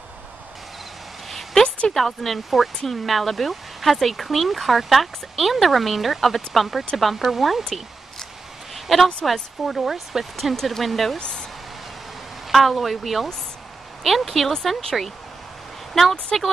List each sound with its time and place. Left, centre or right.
1.3 s a sound: centre
2.0 s speech: centre
8.7 s speech: centre
10.3 s speech: centre
11.1 s speech: left
12.4 s speech: centre
15.9 s speech: centre